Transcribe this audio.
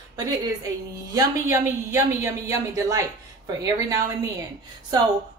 But it is a yummy, yummy, yummy, yummy, yummy delight for every now and then. So